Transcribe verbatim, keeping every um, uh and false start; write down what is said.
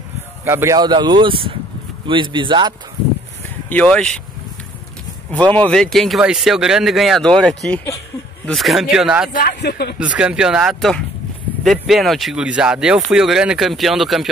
Gabriel da Luz, Luiz Bisato. E hoje vamos ver quem que vai ser o grande ganhador aqui dos campeonatos, dos campeonatos de pênalti, gurizada. Eu fui o grande campeão do campeonato.